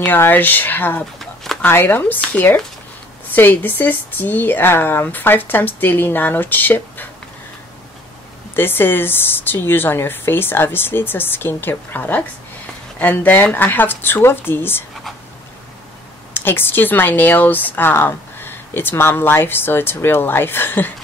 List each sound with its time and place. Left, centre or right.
0.0 s speech: left
8.5 s speech: left
16.3 s speech: left